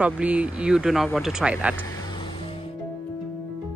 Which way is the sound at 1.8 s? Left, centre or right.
Centre.